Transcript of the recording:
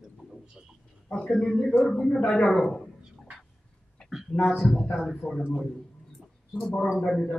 Parce que nit ñi heure bu ñu dajaloo naa si muxtaalifoona mooy suñu borom dañu.